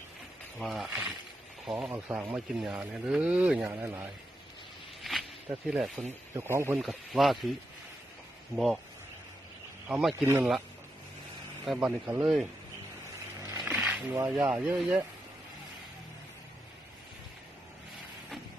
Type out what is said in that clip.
ว่าขอเอาช้างมากินหญ้าแหน่เด้อ หญ้าหลายๆ แต่ทีแรกเจ้าของเพิ่นก็ว่าสิบอกเอามากินนั่นละ แต่บัดนี้ก็เลย เพิ่นว่าหญ้าเยอะแยะ